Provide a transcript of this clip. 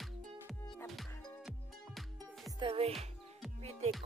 Yep. This is the way we take.